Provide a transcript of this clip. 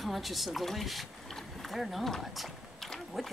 Conscious of the leash. They're not. Why would